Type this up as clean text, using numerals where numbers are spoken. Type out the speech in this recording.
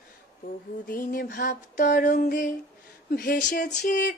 বহুদিন ভাব তরঙ্গে ভেসেছি।